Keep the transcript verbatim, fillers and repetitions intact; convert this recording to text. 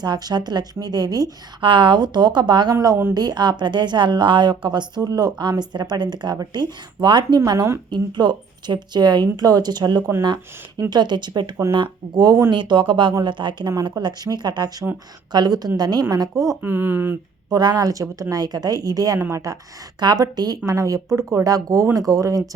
సాక్షాత్ లక్ష్మీదేవి ఆ ఆవు తోక భాగంలో ఉండి ఆ ప్రదేశాల్లో ఆ యొక్క వస్తువుల్లో ఆమె స్థిరపడింది కాబట్టి వాటిని మనం ఇంట్లో చెప్ ఇంట్లో వచ్చి చల్లుకున్న, ఇంట్లో తెచ్చిపెట్టుకున్న గోవుని తోక భాగంలో తాకిన మనకు లక్ష్మీ కటాక్షం కలుగుతుందని మనకు పురాణాలు చెబుతున్నాయి కదా, ఇదే అన్నమాట. కాబట్టి మనం ఎప్పుడు కూడా గోవును గౌరవించాలి.